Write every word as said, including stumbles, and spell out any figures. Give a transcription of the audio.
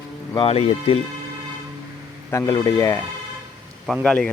இவ்வாலயத்தில் தங்களுடைய பங்காளிகள்.